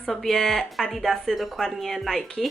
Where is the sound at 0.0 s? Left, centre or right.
Centre.